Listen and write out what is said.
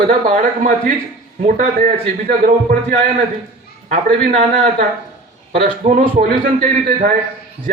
બધા બાળકમાંથી જ મોટા થયા છીએ, બીજા ગ્રહ ઉપરથી આવ્યા નથી. આપણે બી નાના હતા. પ્રશ્નોનું સોલ્યુશન કઈ રીતે થાય?